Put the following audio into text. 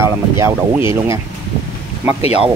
Là mình giao đủ vậy luôn nha. Mất cái vỏ.